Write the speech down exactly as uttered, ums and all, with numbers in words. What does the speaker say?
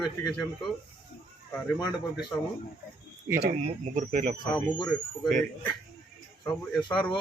ఇన్వెస్టిగేషన్కు remand పంపిస్తాము. ముగ్గురు పేర్లు. ఆ ముగ్గురు, ఒకరి సబ్ ఎస్ఆర్ఓ.